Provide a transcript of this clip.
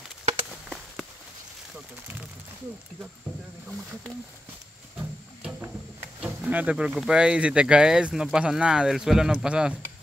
No te preocupes, si te caes no pasa nada, del suelo no pasas.